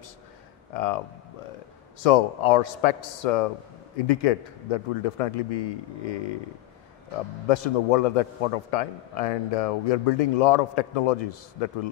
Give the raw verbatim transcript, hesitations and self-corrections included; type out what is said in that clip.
Uh, so our specs uh, indicate that we'll definitely be uh, best in the world at that point of time, and uh, we are building a lot of technologies that will.